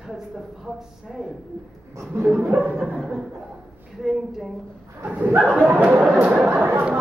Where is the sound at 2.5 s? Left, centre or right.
Right.